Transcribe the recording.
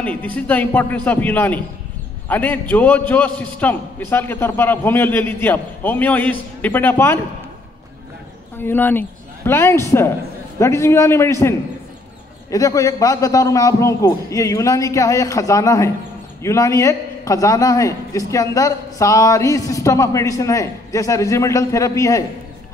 This is the importance of Unani. अने जो जो सिस्टम, मिसाल के तौर पर आप होम्यो ले लीजिए, आप homeo is depend upon Unani plants, that is Unani medicine. ये देखो, एक बात बता रहा हूँ मैं आप लोगों को, ये यूनानी क्या है? एक खजाना है। यूनानी एक खजाना है जिसके अंदर सारी system of medicine है, जैसा रेजिमेंटल थेरेपी है।